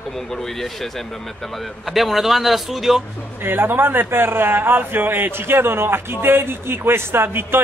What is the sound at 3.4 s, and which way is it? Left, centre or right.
A man's voice, right.